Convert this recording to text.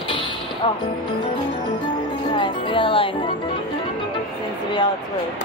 Oh. Alright, we got a line here. Seems to be all it's worth.